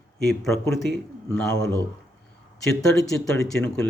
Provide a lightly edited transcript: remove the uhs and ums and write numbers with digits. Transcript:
ఈ ప్రకృతి నావలో చిత్తడి చిత్తడి చినుకులు.